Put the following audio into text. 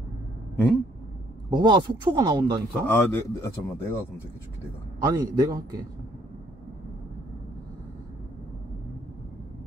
응? 봐봐, 속초가 나온다니까. 잠깐만, 내가 검색해줄게, 내가. 아니, 내가 할게.